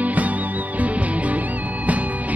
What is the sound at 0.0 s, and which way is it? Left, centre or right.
Music, right.